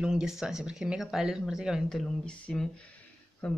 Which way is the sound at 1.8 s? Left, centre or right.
Centre.